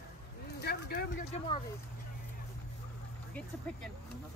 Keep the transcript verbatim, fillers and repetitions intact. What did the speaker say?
Get, get, get, get more of these. Get to picking.